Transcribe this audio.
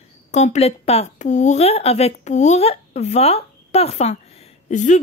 Complète par pour, avec pour, va, parfum.